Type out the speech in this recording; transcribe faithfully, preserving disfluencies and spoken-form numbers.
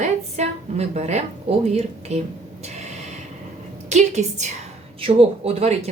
Ми беремо огірки. Кількість чого одварити.